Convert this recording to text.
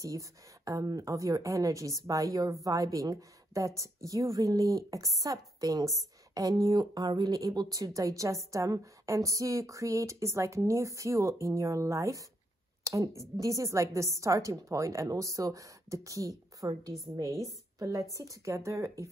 Of your energies, by your vibing, that you really accept things and you are really able to digest them and to create is like new fuel in your life. And this is like the starting point and also the key for this maze. But let's see together if